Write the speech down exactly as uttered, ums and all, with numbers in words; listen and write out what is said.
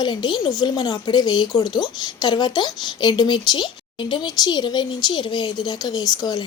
నువ్వులు మనం అప్పుడే వేయకూడదు. తర్వాత ఎండుమిర్చి ఎండుమిర్చి ఇరవై నుంచి ఇరవై ఐదు దాకా వేసుకోవాలండి.